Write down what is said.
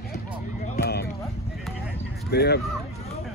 They have.